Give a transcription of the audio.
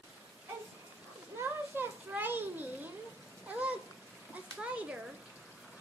It's just raining. I look, a spider.